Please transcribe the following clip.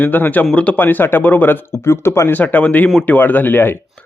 धरणाच्या मृत पाणीसाठ्याबरोबरच उपयुक्त पाणीसाठ्यामध्येही मोठी वाढ झालेली आहे.